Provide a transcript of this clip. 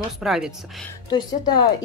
справиться. То есть это